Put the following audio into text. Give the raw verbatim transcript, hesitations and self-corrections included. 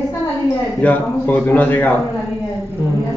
Esta es la línea del tiempo. Vamos Ya, porque tú no has llegado. La línea del tiempo. Mira.